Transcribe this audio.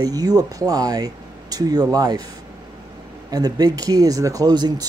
That you apply to your life. And the big key is the closing.